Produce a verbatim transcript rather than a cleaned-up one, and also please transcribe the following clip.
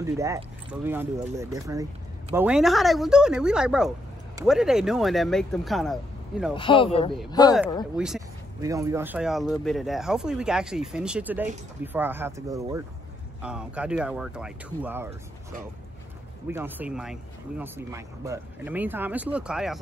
Do that, but we gonna do it a little differently. But we ain't know how they was doing it. We like, bro, what are they doing that make them kind of, you know, hover a bit? But Hover. We see, we gonna we gonna show y'all a little bit of that. Hopefully we can actually finish it today before I have to go to work. Um, 'cause I do gotta work like two hours. So we gonna see, man. We gonna see, man. But in the meantime, it's a little cloudy outside.